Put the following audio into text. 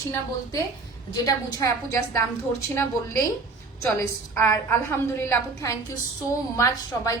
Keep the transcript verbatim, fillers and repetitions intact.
না বলতে যেটা বুঝায় আপু, জাস্ট দাম ধরছি না বললেই চলে। আর আলহামদুলিল্লাহ আপু, thank you so much সবাই।